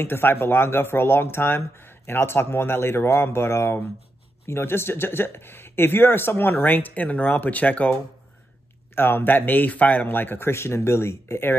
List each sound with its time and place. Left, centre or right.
0.0 s speech: left
8.9 s speech: left